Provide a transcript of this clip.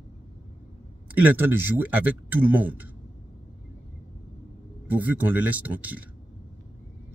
Il est en train de jouer avec tout le monde. Pourvu qu'on le laisse tranquille.